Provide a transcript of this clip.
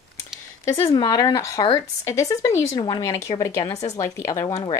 This is Modern Hearts. This has been used in one manicure, but again, this is like the other one where